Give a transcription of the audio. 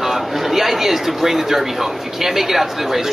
The idea is to bring the Derby home. If you can't make it out to the race.